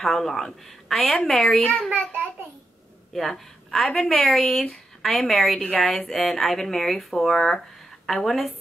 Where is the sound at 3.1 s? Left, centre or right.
Centre.